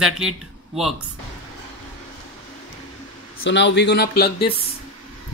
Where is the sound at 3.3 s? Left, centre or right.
Left.